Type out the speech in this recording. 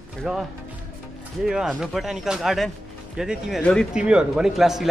र यही हो हाम्रो बोटानिकल गार्डन। यदि तिमीहरू पनि क्लास।